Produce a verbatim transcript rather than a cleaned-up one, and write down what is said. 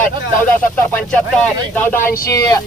चौदा सत्तर पंच्याहत्तर, चौदा ऐंशी.